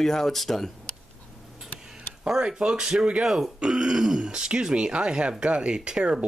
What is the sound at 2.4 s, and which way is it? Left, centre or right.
Speech, right.